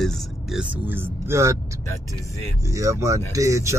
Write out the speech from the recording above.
Guess who is that? That is it. Yeah, man, Teacher.